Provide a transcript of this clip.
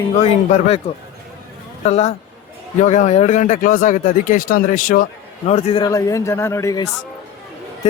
ಹಿಂಗೋಗಿ ಹಿಂಗೆ ಬರಬೇಕು ಅಲ್ಲ. ಇವಾಗ 2 ಗಂಟೆ ಕ್ಲೋಸ್ ಆಗುತ್ತೆ, ಅದಕ್ಕೆ ಇಷ್ಟೊಂದು ರಶ್ಶು. ನೋಡ್ತಿದ್ರಲ್ಲ, ಏನು ಜನ ನೋಡಿ ಗೈಸ್.